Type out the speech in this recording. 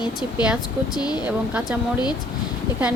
নিয়েছি পেঁয়াজ কুচি এবং কাঁচামরিচ। এখানে।